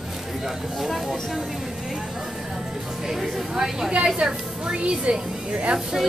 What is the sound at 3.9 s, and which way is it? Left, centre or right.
A woman's voice, right.